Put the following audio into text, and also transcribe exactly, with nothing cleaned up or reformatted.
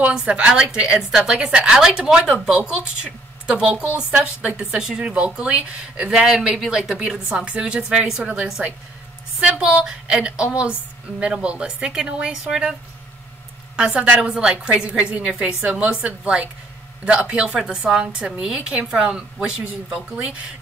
And stuff. I liked it and stuff. Like I said, I liked more the vocal, tr- the vocal stuff, like the stuff she was doing vocally, than maybe like the beat of the song, because it was just very sort of just like simple and almost minimalistic in a way, sort of. And stuff that it wasn't like crazy, crazy in your face. So most of like the appeal for the song to me came from what she was doing vocally.